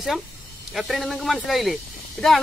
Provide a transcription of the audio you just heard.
എത്രയുണ്ടെന്ന് നിങ്ങൾക്ക് മനസ്സിലായില്ലേ? ഇതാണ്.